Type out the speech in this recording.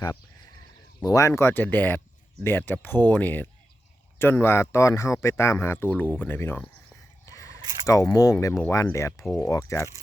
ครับ เมื่อวานก็จะแดดจะโพนี่ จนว่าตอนเฮาไปตามหาตูหลูพุ่นนะพี่น้อง9 โมงในเมื่อวานแดดโผล่ออกจาก